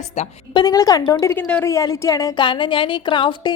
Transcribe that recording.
അവസ്ഥ. ഇപ്പം നിങ്ങൾ കണ്ടുകൊണ്ടിരിക്കുന്ന ഒരു റിയാലിറ്റിയാണ്. കാരണം ഞാൻ ഈ ക്രാഫ്റ്റ്.